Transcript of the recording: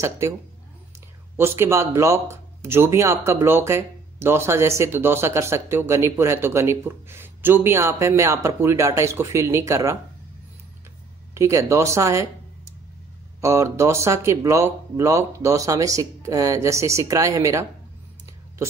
सकते हो। उसके बाद ब्लॉक, जो भी आपका ब्लॉक है, दौसा जैसे तो दौसा कर सकते हो, गनीपुर है तो गनीपुर, जो भी आप है, मैं आप पर पूरी डाटा इसको फिल नहीं कर रहा, ठीक है। दौसा है और दौसा के ब्लॉक दौसा में जैसे सिकराय है मेरा, तो।